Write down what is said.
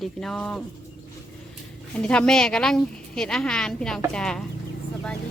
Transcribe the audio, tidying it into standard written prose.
ดีพี่น้อง อันนี้ทำแม่กำลังเห็ดอาหารพี่น้องจ้า สบายดี